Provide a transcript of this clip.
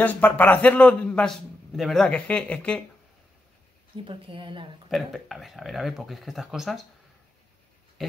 Para hacerlo más... De verdad, que es que... ¿Y por qué la Espera, espera, a ver, a ver, a ver, porque es que estas cosas...